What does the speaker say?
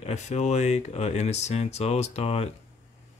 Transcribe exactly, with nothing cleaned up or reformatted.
I feel like, uh, in a sense, I always thought.